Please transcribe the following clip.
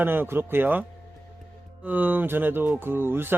그렇고요. 전에도 그 울산.